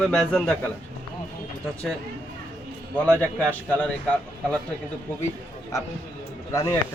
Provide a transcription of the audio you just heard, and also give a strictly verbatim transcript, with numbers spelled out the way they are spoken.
Magenta colour, এটা হচ্ছে বলা যায় ক্রাশ কালার। এই কালারটা কিন্তু খুবই রানিং একটা।